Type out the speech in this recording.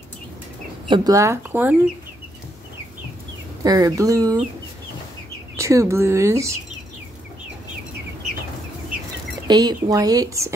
A black one, or a blue, 2 blues, 8 whites,